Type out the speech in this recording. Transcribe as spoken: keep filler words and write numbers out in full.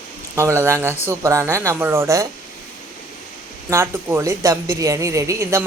அவ்வளோதாங்க, சூப்பரான நம்மளோட நாட்டுக்கோழி தம் பிரியாணி ரெடி. இந்த.